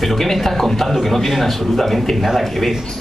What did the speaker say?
¿Pero qué me estás contando que no tienen absolutamente nada que ver?